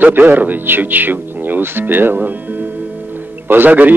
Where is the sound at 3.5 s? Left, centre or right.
Right.